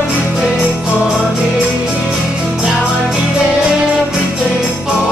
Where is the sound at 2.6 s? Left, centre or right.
Centre.